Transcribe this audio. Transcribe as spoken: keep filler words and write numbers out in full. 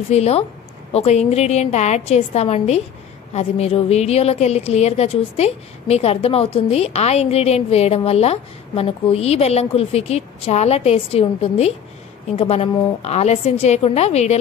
కుల్ఫీలో ఒక ingredient add చేస్తామండి. అది మీరు వీడియోలోకి వెళ్ళి క్లియర్గా చూస్తే మీకు అర్థమవుతుంది. ఆ ఇంగ్రీడియంట్ వేయడం వల్ల మనకు ఈ బెల్లం కుల్ఫీకి చాలా టేస్టీ ఉంటుంది. ఇంకా మనము ఆలస్యం చేయకుండా వీడియో.